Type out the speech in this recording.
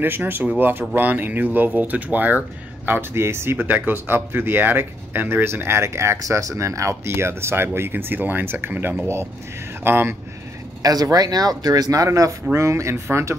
Conditioner, so we will have to run a new low voltage wire out to the AC, but that goes up through the attic, and there is an attic access and then out the sidewall. You can see the lines that coming down the wall. As of right now, there is not enough room in front of